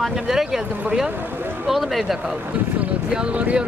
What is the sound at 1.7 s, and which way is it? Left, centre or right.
Speech, centre.